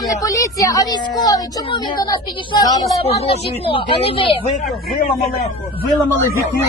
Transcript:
Не поліція, а військовий. Чому він до нас підійшов і Зараз ламав нам погрожують вікно, а не ви? Виламали вікно.